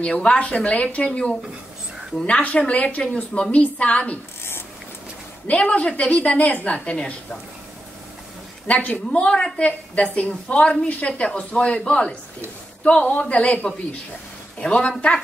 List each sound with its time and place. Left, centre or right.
0.0 s a woman's voice: left
5.5 s speech: left
8.6 s speech: left